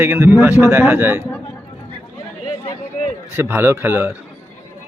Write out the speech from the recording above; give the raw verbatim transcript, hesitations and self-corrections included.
কিন্তু বিভাসকে দেখা যায়, সে ভালো খেলোয়াড়।